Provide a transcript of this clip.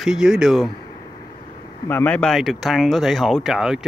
Phía dưới đường mà máy bay trực thăng có thể hỗ trợ.